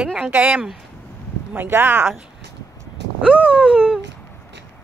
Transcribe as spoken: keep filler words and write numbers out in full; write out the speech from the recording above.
Ăn kem. Oh my god. Uh.